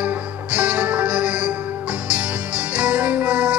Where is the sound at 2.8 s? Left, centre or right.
Centre.